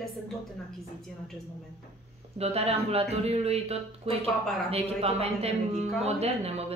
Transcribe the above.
Sunt tot în achiziție în acest moment. Dotarea ambulatoriului tot cu echipamente moderne, mă